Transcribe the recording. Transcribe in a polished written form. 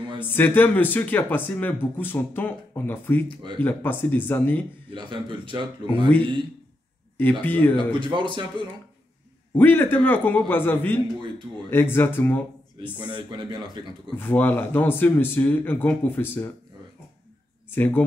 C'est un monsieur qui a passé même beaucoup son temps en Afrique. Ouais. Il a passé des années. Il a fait un peu le Tchad, le Mali. Et puis la Côte d'Ivoire aussi un peu, non? Oui, il était même au Congo-Brazzaville. Congo et tout, ouais. Exactement. Il connaît bien l'Afrique en tout cas. Voilà. Donc ce monsieur, un grand professeur. Ouais. C'est un grand